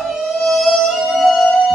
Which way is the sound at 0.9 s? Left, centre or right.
Centre.